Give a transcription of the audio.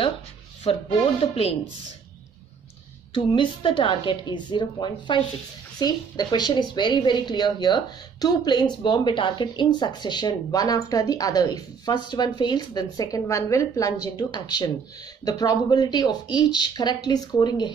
For both the planes to miss the target is 0.56. See, the question is very, very clear here. Two planes bomb a target in succession, one after the other. If first one fails, then second one will plunge into action. The probability of each correctly scoring a